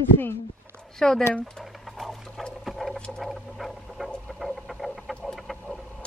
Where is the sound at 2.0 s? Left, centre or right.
Centre.